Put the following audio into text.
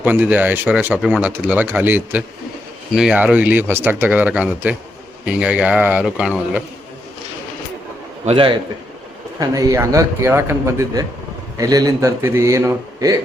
ಬಂದಿದ್ದೆ, ಐಶ್ವರ್ಯ ಶಾಪಿಂಗ್ ಮಾಡತ್ತಿದ್ಲಲ್ಲ, ಖಾಲಿ ಇತ್ತು. ಇನ್ನು ಯಾರೂ ಇಲ್ಲಿ ಹೊಸ್ದಾಗಿ ತೆಗೆದಾರ ಕಾಣುತ್ತೆ, ಹಿಂಗಾಗಿ ಯಾರೂ ಕಾಣುವಲ್ರು. ಮಜಾ ಆಗೈತೆ. ನಾನು ಈ ಹಂಗೆ ಕೇಳಾಕಂತ ಬಂದಿದ್ದೆ, ಎಲ್ಲೆಲ್ಲಿಂದ ತರ್ತೀರಿ ಏನು ಏ.